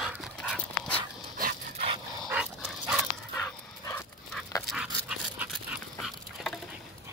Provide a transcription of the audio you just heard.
(no speech)